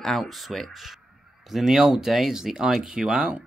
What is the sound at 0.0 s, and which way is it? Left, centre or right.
Speech, centre.